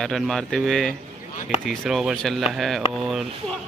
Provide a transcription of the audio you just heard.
Run मारते हुए ये तीसरा ओवर चल रहा है और।